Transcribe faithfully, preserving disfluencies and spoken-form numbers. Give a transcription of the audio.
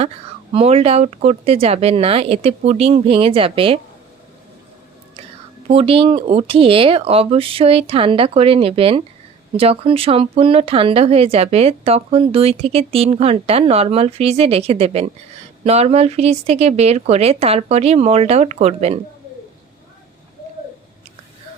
Mould out করতে যাবেন না, এতে পুডিং ভেঙে যাবে। পুডিং উঠিয়ে অবশ্যই ঠান্ডা করে নেবেন। যখন সম্পূর্ণ ঠান্ডা হয়ে যাবে তখন দুই থেকে তিন ঘন্টা নর্মাল ফ্রিজে রেখে দেবেন। নর্মাল ফ্রিজ থেকে বের করে তারপরই মোল্ড আউট করবেন।